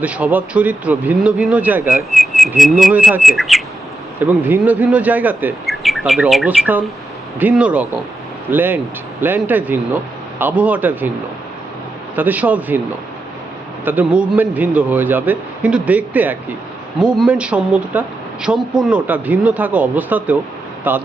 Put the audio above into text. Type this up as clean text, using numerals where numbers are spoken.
স্বভাব চরিত্র ভিন্ন ভিন্ন জায়গায় ভিন্ন হয়ে থাকে এবং ভিন্ন ভিন্ন জায়গাতে তাদের অবস্থান ভিন্ন রকম। ল্যান্ডটাই ভিন্ন, আবহাওয়াটা ভিন্ন, তাদের সব ভিন্ন, তাদের মুভমেন্ট ভিন্ন হয়ে যাবে, কিন্তু দেখতে একই। মুভমেন্ট সম্পূর্ণটা ভিন্ন থাকা অবস্থাতেও।